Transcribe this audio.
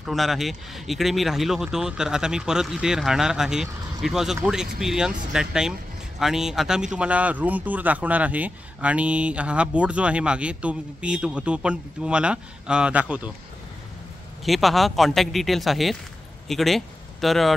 होणार आहे. इकडे मी राहिलो होतो, तर आता मी परत इथे राहणार आहे. It was a good experience that time. आणि आता मी तुम्हाला रूम टूर दाखवणार आहे आणि हा बोर्ड जो आहे मागे तो पण तुम्हाला दाखवतो. हे पहा, कॉन्टॅक्ट डिटेल्स आहेत इकडे. तर.